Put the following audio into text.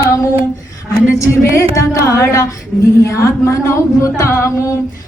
అణచివేత కాడ నీ ఆత్మ నవ్వుతాము.